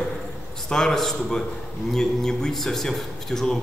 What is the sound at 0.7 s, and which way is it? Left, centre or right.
A man's voice, centre.